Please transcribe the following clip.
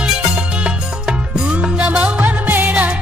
Bunga mawar merah.